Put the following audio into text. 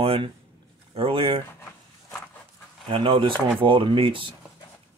Earlier. I know this one for all the meats.